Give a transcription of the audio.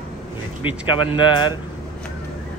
बीच का बंदर.